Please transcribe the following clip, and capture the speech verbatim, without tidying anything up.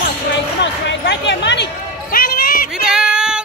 Come on, Trey. Come on, Trey. Right there, money. Follow it. Rebound.